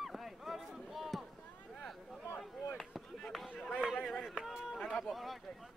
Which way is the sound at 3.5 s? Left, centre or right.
Left.